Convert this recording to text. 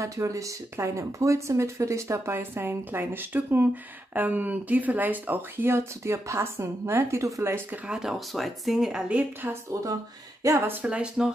Natürlich kleine Impulse mit für dich dabei sein, kleine Stücken, die vielleicht auch hier zu dir passen, ne? Die du vielleicht gerade auch so als Single erlebt hast oder ja, was vielleicht noch.